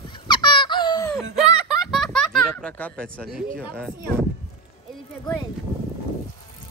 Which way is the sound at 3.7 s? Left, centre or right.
Centre.